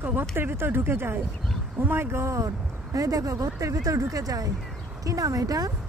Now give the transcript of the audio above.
গর্তের ভিতর ঢুকে যায়। ও মাই গড, এই দেখো গর্তের ভিতর ঢুকে যায়। কি নাম এটা?